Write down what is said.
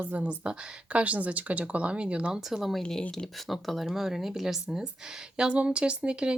Yazdığınızda karşınıza çıkacak olan videodan tığlama ile ilgili püf noktalarımı öğrenebilirsiniz. Yazmam içerisindeki renk